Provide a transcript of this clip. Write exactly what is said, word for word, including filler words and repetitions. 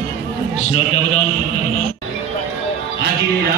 শ্ৰদ্ধাভাজন আজিৰ এই।